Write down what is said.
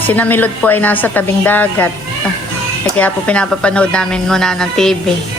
Si Namilot po ay nasa tabing dagat. Kaya po pinapapanood namin muna ng TV.